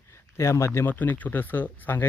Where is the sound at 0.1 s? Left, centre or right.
Left.